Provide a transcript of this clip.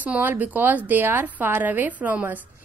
Small because they are far away from us.